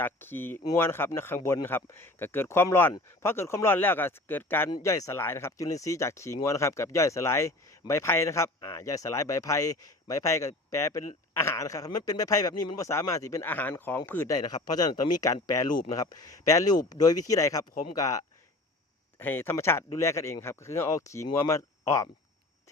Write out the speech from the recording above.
จากขี้งัวนะครับนะข้างบนนะครับก็เกิดความร้อนพอเกิดความร้อนแล้วก็เกิดการย่อยสลายนะครับจุลินทรีย์จากขี้งัวนะครับกับย่อยสลายใบไผ่นะครับย่อยสลายใบไผ่ใบไผ่ก็แปลเป็นอาหารนะครับมันเป็นใบไผ่แบบนี้มันบ่สามารถที่เป็นอาหารของพืชได้นะครับ เพราะฉะนั้นต้องมีการแปรรูปนะครับ แปรรูปโดยวิธีใดครับ ผมก็ ให้ธรรมชาติดูแลกันเองครับก็คือเอาขี้งัวมาอ้อม